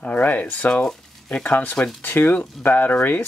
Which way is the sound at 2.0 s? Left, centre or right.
Left.